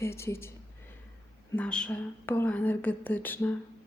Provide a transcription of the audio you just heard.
Świecić nasze pola energetyczne.